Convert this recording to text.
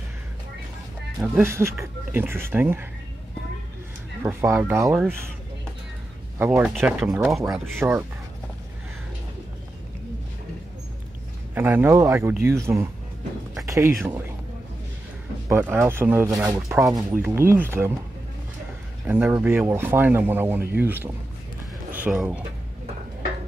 Now this is interesting. For $5. I've already checked them. They're all rather sharp. And I know I could use them occasionally, but I also know that I would probably lose them and never be able to find them when I want to use them. So